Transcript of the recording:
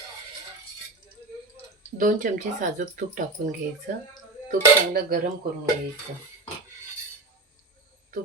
2 चमचे साजूक तूप टाकून घ्यायचं. तूप चांगलं गरम करून घ्यायचं. तूप.